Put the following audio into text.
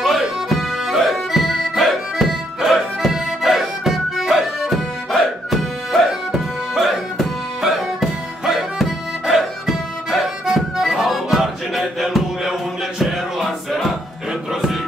Hey, hey, hey, hey, hey, hey, hey, hey, hey, hey, hey, hey, hey. La o margine de lume unde cerul a înserat, într-o zi.